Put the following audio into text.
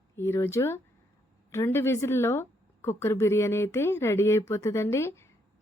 ఈరోజు 2 విజిల్లో కుక్కర్ బిర్యానీ అయితే రెడీ అయిపోతుందండి.